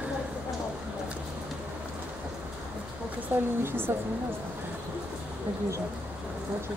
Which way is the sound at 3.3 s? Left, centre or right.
Right.